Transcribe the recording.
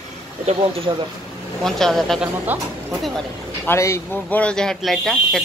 এটা 50,000। 50,000 টাকার মতো হতে পারে। আর এই বড় যে হেডলাইটটা, সেটা?